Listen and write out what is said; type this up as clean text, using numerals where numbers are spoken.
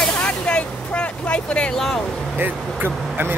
How do they play for that long? I mean,